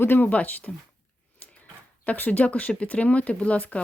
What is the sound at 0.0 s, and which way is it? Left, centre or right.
Speech, left.